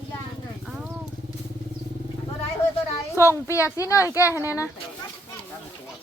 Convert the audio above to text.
เอ้า ตัวใดเฮ้ยตัวใด ส่งเปียกสิเนยแก้ให้แน่นะ